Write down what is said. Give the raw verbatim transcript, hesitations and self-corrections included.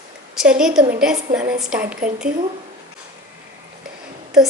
चलिए तो मैं ड्रेस बनाना स्टार्ट करती हूँ। तो।